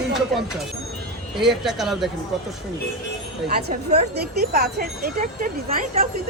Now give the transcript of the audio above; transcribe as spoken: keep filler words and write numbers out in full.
তিনশো পঞ্চাশ। এই একটা কালার দেখেন কত সুন্দর। এই যে। আচ্ছা ভিউয়ার্স, দেখতেই পাচ্ছেন এটা একটা ডিজাইন, এটাও কিন্তু।